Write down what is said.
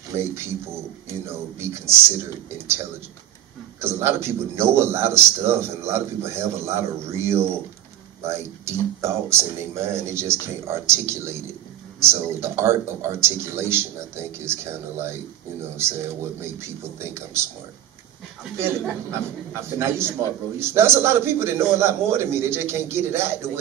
Make people, you know, be considered intelligent. Because a lot of people know a lot of stuff, and a lot of people have a lot of real, like, deep thoughts in their mind. They just can't articulate it. So the art of articulation, I think, is kind of like, you know what I'm saying, what make people think I'm smart. I feel it. I feel now you smart, bro. You smart. Now, there's a lot of people that know a lot more than me. They just can't get it out the way.